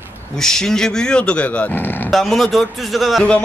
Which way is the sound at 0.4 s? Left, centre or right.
Centre.